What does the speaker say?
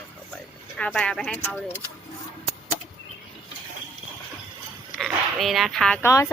เอาไป เอาไปให้เขาเลย อ่ะนี่นะคะก็